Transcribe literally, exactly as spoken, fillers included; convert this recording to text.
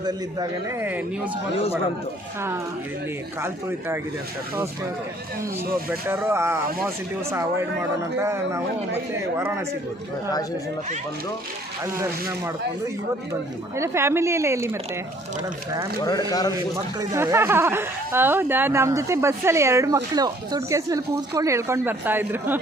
ದಲ್ಲಿದ್ದಾಗನೇ news ಬಂತು madam. ಹಾಂ. ಇಲ್ಲಿ ಕಾಲ್ ತುಳಿತ ಆಗಿದೆ ಅಂತ ನ್ಯೂಸ್ ಬಂತು. ಸೊ ಬೆಟರು ಆ ಅಮಾವಾಸ್ಯೆ ದಿವಸ ಅವಾಯ್ಡ್ ಮಾಡೋಣ ಅಂತ ನಾವು ಮತ್ತೆ ವಾರಾಣಸಿಗೆ ಹೋದ್ವಿ. ಕಾಶಿ ವಿಶ್ವನಾಥಕ್ಕೆ ಬಂದು ಅಲ್ಲಿ ದರ್ಶನ ಮಾಡ್ಕೊಂಡು ಇವತ್ತು ಬಂದ್ವಿ ಮೇಡಮ್. ಎಲ್ಲ ಫ್ಯಾಮಿಲಿ ಎಲ್ಲ ಎಲ್ಲಿ ಮತ್ತೆ? Madam, family ಮಕ್ಕಳಿದ್ದಾವೆ. ಹೌದಾ? ನಮ್ಮ ಜೊತೆ ಬಸ್ಸಲ್ಲಿ ಎರಡು ಮಕ್ಕಳು ಸೂಟ್ ಕೇಸ್ ಮೇಲೆ ಕೂತ್ಕೊಂಡು ಹೇಳ್ಕೊಂಡು ಬರ್ತಾ ಇದ್ರು.